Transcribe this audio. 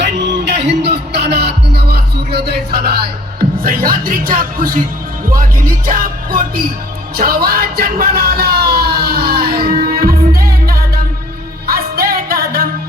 अखंड हिंदुस्थानात नवा सूर्योदय झालाय. सह्याद्रीच्या कुशीत वाघिणीच्या पोटी छावा जन्माला आलाय. आस्ते कदम, आस्ते कदम.